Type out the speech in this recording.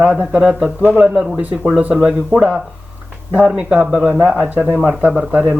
ಆರಾಧಕರ ತತ್ವಗಳನ್ನು ರೂಢಿಸಿಕೊಳ್ಳುವ ಸಲುವಾಗಿ ಕೂಡ ಧಾರ್ಮಿಕ ಹಬ್ಬಗಳನ್ನು ಆಚರಣೆ ಮಾಡ್ತಾ ಬರ್ತಾರೆ.